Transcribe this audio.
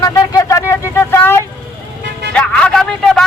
আপনাদেরকে জানিয়ে দিতে চাই যে আগামীতে।